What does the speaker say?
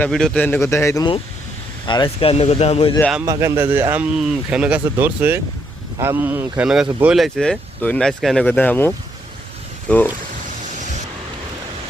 ভিডিওতে এনেকে দেখাই দিমু। আর আজকে এনেকে দেখামু যে আম বাগান, যে আম খানো গাছে ধরছে, আম খানো গাছে বইলাইছে, তো আজকে এনেকে দেখামু। তো।